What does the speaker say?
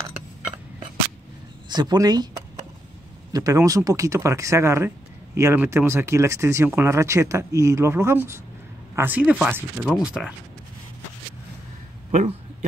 Se pone ahí, le pegamos un poquito para que se agarre y ya le metemos aquí la extensión con la racheta y lo aflojamos. Así de fácil, les voy a mostrar. Bueno, ya.